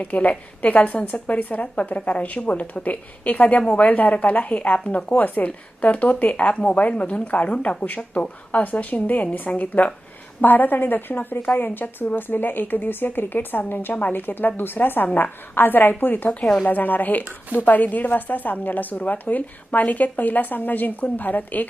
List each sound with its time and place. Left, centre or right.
0.0 s a woman's voice: left
16.4 s a woman's voice: centre
16.6 s a woman's voice: left